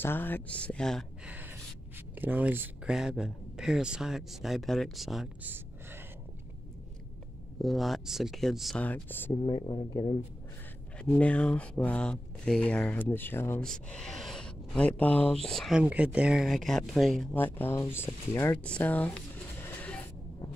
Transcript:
Socks, yeah. You can always grab a pair of socks, diabetic socks. Lots of kids' socks. You might want to get them now while they are on the shelves. Light bulbs, I'm good there. I got plenty of light bulbs at the yard sale.